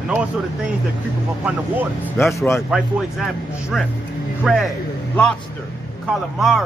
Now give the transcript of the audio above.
And also the things that creep up upon the waters. That's right. Right, for example, shrimp, crab, lobster, calamari.